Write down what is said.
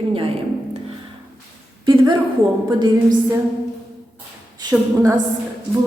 Рівняємо. Під верхом подивимося, щоб у нас було.